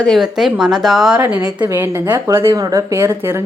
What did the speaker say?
குலதெய்வத்தை மனதார நினைத்து வேண்டுங்க. குலதெய்வனோட பேர் தெரிஞ்சு.